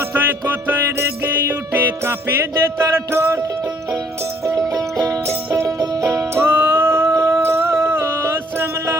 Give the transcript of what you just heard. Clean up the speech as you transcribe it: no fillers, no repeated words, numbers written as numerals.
কথায় কথায় রেগে উঠে কাঁপে যে তার ঠোঁট। ও শ্যামলা।